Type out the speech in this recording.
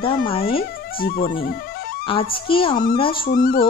মায়ের জীবনী। আজকে আমরা শুনব।